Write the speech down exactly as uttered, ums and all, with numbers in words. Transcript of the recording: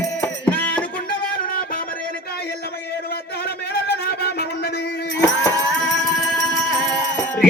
నా అనుకున్న వారు నా బామ రేణుక ఎల్లమ్మ ఏడు అద్దాల మేడల నా బామ ఉన్నది.